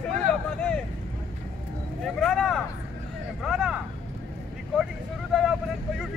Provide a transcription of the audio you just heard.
عمرانا، عمرانا، ریکارډینګ شروع ده. په.